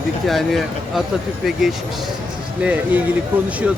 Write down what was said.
Yani Atatürk ve geçmişle ilgili konuşuyorduk.